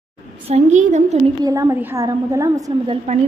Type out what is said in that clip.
சங்கீதம் 97ஆம் அதிகாரம் முதலாம் வசனம் முதல்.